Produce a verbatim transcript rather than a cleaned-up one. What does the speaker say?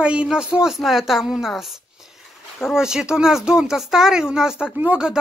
И насосная там у нас. Короче, это у нас дом-то старый, у нас так много.